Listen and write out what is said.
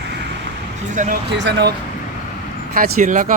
ขี่สนุกขี่สนุก ถ้าชินแล้วก็